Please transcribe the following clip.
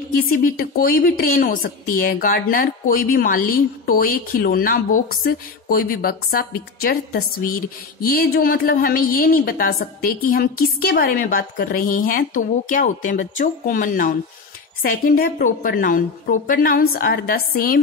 किसी भी कोई भी ट्रेन हो सकती है, गार्डनर कोई भी माली, टॉय खिलौना, बॉक्स कोई भी बक्सा, पिक्चर तस्वीर। ये जो मतलब हमें ये नहीं बता सकते कि हम किसके बारे में बात कर रहे हैं, तो वो क्या होते हैं बच्चों? Common noun. Second है proper noun. Proper nouns are the same।